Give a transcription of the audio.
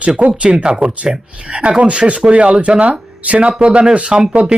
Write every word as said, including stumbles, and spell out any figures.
খুব চিন্তা করছে। এখন শেষ করি আলোচনা। সেনাপ্রধানের সাম্প্রতিক।